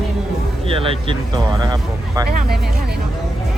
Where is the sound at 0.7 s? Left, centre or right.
Right.